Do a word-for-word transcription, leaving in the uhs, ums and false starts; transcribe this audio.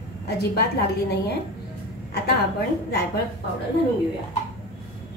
अजिबात लागली नाही आहे. आता आपण जायफळ पावडर घालून घेऊया.